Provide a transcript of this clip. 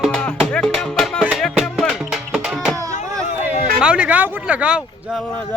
एक नंबर माऊली, एक नंबर. माऊली, गाव कुठलं गाव? जालना.